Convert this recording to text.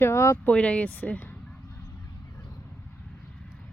সব পইরা গেছে।